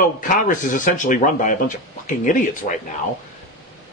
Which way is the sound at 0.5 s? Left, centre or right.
Left.